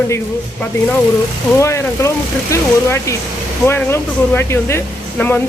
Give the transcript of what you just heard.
வண்டிக்கு பார்த்தீங்கன்னா ஒரு 3000 கிலோமீட்டருக்கு ஒரு வாட்டி, 3000 கிலோமீட்டருக்கு ஒரு வாட்டி வந்து நம்ம வந்து.